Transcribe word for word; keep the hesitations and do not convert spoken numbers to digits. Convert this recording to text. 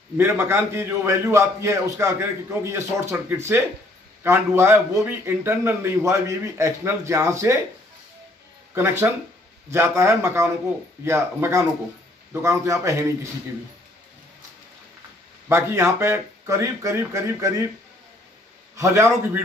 मेरे मकान की जो वैल्यू आती है उसका, क्योंकि ये शॉर्ट सर्किट से कांड हुआ है, वो भी इंटरनल नहीं हुआ, ये भी एक्सटर्नल, जहां से कनेक्शन जाता है मकानों को या मकानों को, दुकानों तो यहाँ पे है नहीं किसी की भी। बाकी यहाँ पे करीब करीब करीब करीब हजारों की भीड़।